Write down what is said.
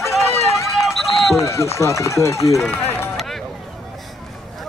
Braves get stopped in the back end.